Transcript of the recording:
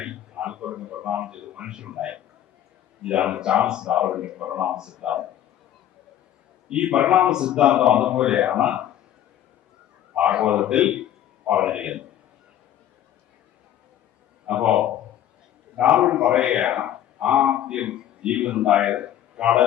ആൾക്കുരങ്ങ് പരിണാമം ചെയ്ത് മനുഷ്യനുണ്ടായി. ഇതാണ് ചാൾസ് ഡാർവിന്റെ പരിണാമ സിദ്ധാന്തം. ഈ പരിണാമ സിദ്ധാന്തം അതുപോലെയാണ് ഭാഗവതത്തിൽ പറഞ്ഞിരിക്കുന്നത്. അപ്പോ ഡാർവിൻ പറയുകയാണ്, ആദ്യം ജീവനുണ്ടായത് കടൽ.